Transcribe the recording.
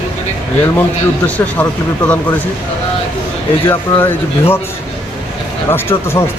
রেলমন্ত্রীর উদ্দেশ্যে স্মারকলিপি প্রদান করেছি। এই যে আপনারা এই যে বৃহৎ রাষ্ট্রায়ত্ত সংস্থা।